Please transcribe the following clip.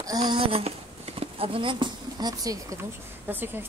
Der Abonnent hat sich gewünscht, dass ich euch